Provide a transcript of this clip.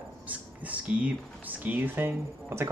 ski thing. What's it called?